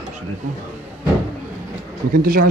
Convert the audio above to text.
ما كنتش.